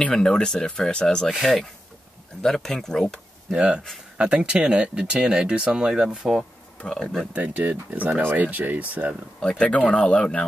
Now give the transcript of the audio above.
Even notice it at first. I was like, hey, is that a pink rope? Yeah. I think TNA, did TNA do something like that before? Probably. They did, because I know AJ used to have it. Like, they're going all out now.